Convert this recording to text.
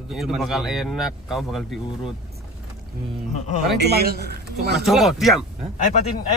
Ini tuh bakal enak, kamu bakal diurut. Paling cuma Mas Joko, diam. Ayo patin, ayo.